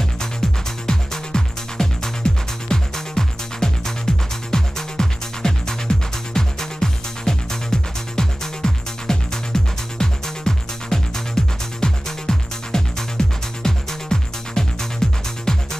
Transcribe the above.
(no speech)